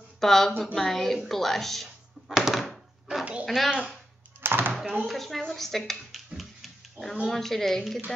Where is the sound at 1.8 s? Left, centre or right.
Centre.